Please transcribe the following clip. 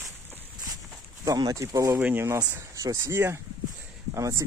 Там на тій половині в нас щось є, а на цій.